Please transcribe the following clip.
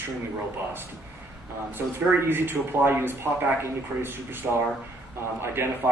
Extremely robust. So it's very easy to apply. You just pop back into Query Superstar, identify